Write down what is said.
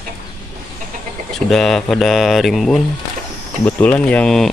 Sudah pada rimbun. Kebetulan yang